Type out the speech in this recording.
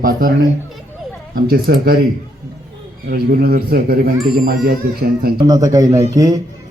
पाचारणे, आमचे सहकारी राजगुरुनगर सहकारी बँकेचे माजी अध्यक्ष यांनी आता काही नाही की.